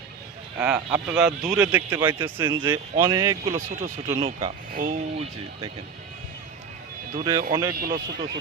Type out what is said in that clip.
আপনারা দূরে দেখতে পাইতেছেন যে অনেকগুলো ছোট ছোট নৌকা, ওই যে দেখেন দূরে অনেকগুলো ছোট ছোট।